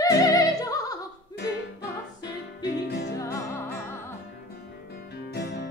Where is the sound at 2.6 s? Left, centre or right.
Left.